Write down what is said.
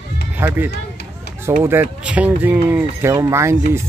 Habit so that changing their mind is.